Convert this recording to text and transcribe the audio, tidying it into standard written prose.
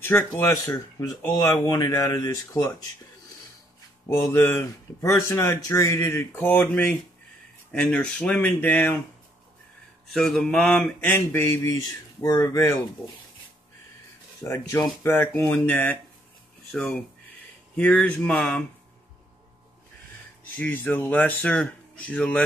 Trick lesser was all I wanted out of this clutch. Well, the person I traded had called me, and they're slimming down, so the mom and babies were available. So I jumped back on that. So here's mom. She's the lesser. She's a